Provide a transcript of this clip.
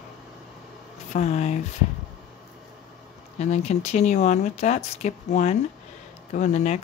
5, and then continue on with that. Skip 1, go in the next.